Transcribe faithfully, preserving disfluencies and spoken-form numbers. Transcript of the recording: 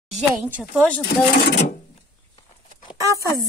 Gente, eu tô ajudando a fazer.